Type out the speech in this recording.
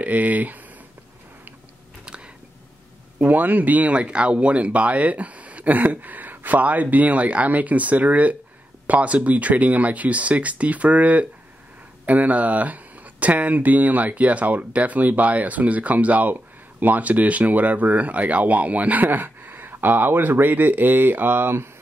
A 1 being like I wouldn't buy it, 5 being like I may consider it, possibly trading in my Q60 for it, and then 10 being like yes, I would definitely buy it as soon as it comes out, launch edition or whatever, like I want one. I would rate it a